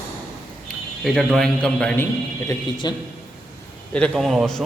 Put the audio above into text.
এটা drawing cum dining, এটা kitchen, এটা কমন ওয়াশরুম।